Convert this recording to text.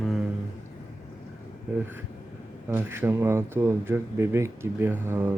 Akşam 6 olacak, bebek gibi.